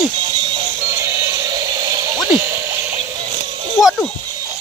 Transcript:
Waduh. Waduh.